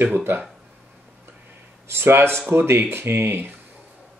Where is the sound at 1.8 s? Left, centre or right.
Right.